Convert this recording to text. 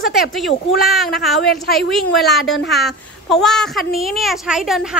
สเต็ปจะอยู่คู่ล่างนะคะ เวลใช้วิ่งเวลาเดินทาง เพราะว่าคันนี้เนี่ยใช้เดินทาง